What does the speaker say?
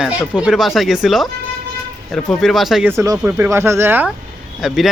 তো ফুপির বাসায় গেছিল, ফুপির বাসায় গেছিল, ফুপির বাসায় যায়।